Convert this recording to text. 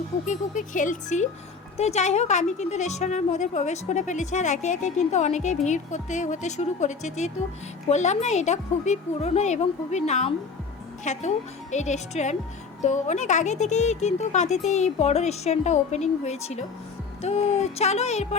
Cookie cookie খেলছি। তো যাই হোক, আমি কিন্তু রেস্টুরেন্টের মধ্যে প্রবেশ করে ফেলেছি, আর একে একে কিন্তু অনেকে ভিড় করতে হতে শুরু করেছে। যেহেতু বললাম না, এটা খুবই পুরনো এবং খুবই নাম খ্যাত এই রেস্টুরেন্ট। তো অনেক আগে থেকেই কিন্তু কাঁথিতে এই বড় রেস্টুরেন্টটা ওপেনিং হয়েছিল। তো চলো এরপর।